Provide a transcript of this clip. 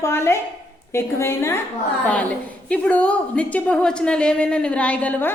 పాలే, ఎక్కువైనా పాలే. ఇప్పుడు నిత్య బహువచనాలు ఏమైనా నువ్వు రాయగలవా?